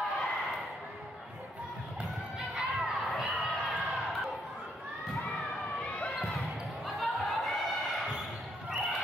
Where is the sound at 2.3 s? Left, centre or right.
Centre.